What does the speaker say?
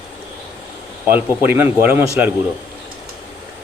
অল্প পরিমাণ গরম মশলার গুঁড়ো।